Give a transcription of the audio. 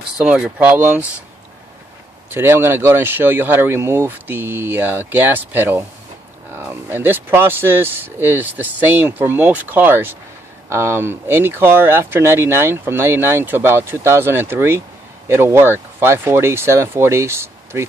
Some of your problems. Today I'm going to go and show you how to remove the gas pedal. And this process is the same for most cars. Any car after 99, from 99 to about 2003, it'll work. 540, 740s,